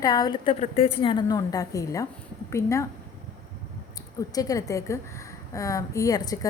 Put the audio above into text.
രാവിലത്തെ പ്രത്യേകിച്ച് ഞാനൊന്നും ഉണ്ടാക്കിയില്ല. പിന്നെ ഉച്ചക്കലത്തേക്ക് ഈ ഇറച്ചിക്കറി.